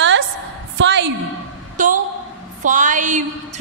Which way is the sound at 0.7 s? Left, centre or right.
Right.